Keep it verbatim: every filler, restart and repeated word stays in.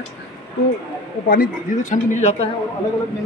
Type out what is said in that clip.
तो वो पानी धीरे छन के नीचे जाता है और अलग अलग।